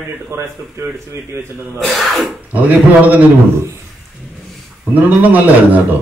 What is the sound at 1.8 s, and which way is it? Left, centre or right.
Speech, centre.